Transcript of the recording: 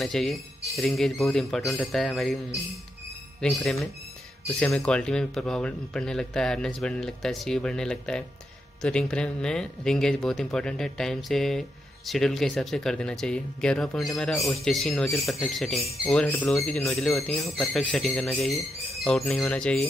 चाहिए। Ring gauge बहुत important होता है हमारी रिंग फ्रेम में, उससे हमें क्वालिटी में भी प्रभाव पड़ने लगता है, हार्डनेस बढ़ने लगता है, सीवी बढ़ने लगता है। तो रिंग फ्रेम में रिंग गेज बहुत इंपॉर्टेंट है, टाइम से शेड्यूल के हिसाब से कर देना चाहिए। 11वां पॉइंट हमारा OHC nozzle perfect setting। Overhead blower की जो नोजलें होती हैं वो परफेक्ट सेटिंग करना चाहिए, आउट नहीं होना चाहिए।